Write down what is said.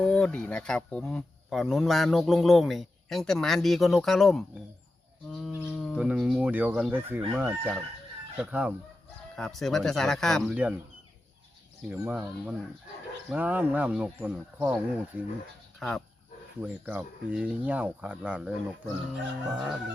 ดีนะครับ ผมพอนุนว่านกโล่งๆนี่แห่งแต่หมานดีกว่านกคาล่ม ตัวหนึ่งหมู่เดียวกันไปซื้อมาจากสะข้าม ครับซื้อมาแต่สารคาม เลี้ยนซื้อมามันงามงามนกตัวนั้นข้องูสิง ครับ ช่วยกับปีเง่าขาดลาดเลยนกตัวนั้นฟ้า